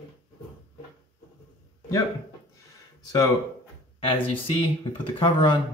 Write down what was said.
Yep. So as you see, we put the cover on.